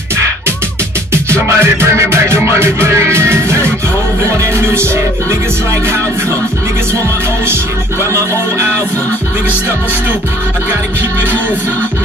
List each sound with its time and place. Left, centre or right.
1.6 s music: right
8.1 s music: right